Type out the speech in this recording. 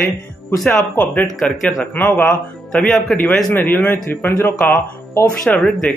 उसे आपको अपडेट करके रखना होगा, तभी आपके डिवाइस में Realme 3.0 का ऑफिशियल अपडेट।